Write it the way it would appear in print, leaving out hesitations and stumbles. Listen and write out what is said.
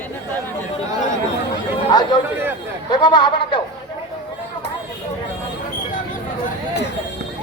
হ্যাঁ, চলছে। এ বাবা, আবার দাও।